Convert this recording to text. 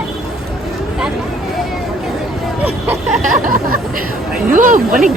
পুরো মানে।